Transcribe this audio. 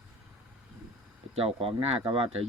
เจ้าของนาก็ว่าถ้า